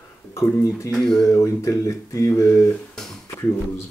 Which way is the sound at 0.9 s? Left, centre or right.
Centre.